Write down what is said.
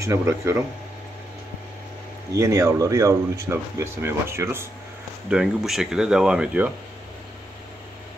İçine bırakıyorum. Yeni yavruları yavrunun içine beslemeye başlıyoruz. Döngü bu şekilde devam ediyor.